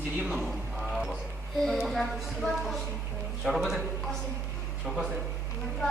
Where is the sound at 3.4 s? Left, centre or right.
Centre.